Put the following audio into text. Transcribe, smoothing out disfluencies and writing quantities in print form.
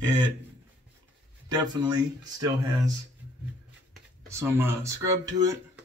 It definitely still has some scrub to it.